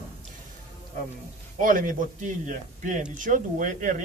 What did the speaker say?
Ho le mie bottiglie piene di CO2 e